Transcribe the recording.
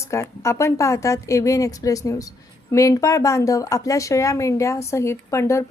नमस्कार, आपण पाहतात ABN express news. मेंढपाळ बांधव आपल्या शेळ्या मेंढ्यासहित पंढरपूर.